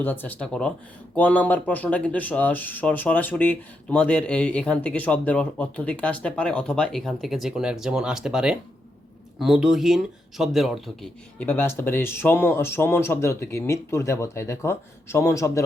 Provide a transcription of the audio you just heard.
বোঝার চেষ্টা করো। ক নাম্বার প্রশ্নটা কিন্তু সরাসরি তোমাদের এখান থেকে শব্দের অর্থ থেকে আসতে পারে, অথবা এখান থেকে যে কোনো এক যেমন আসতে পারে। মধুহীন শব্দের অর্থ কি, এভাবে আসতে পারে। সমন শব্দের অর্থ কি, মৃত্যুর দেবতায়। দেখো সমন শব্দের।